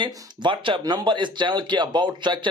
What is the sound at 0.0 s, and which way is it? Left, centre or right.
Speech, right.